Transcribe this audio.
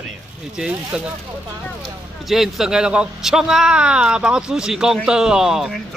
伊这𪜶装的，伊这𪜶装的拢讲冲啊，帮我主持公道哦。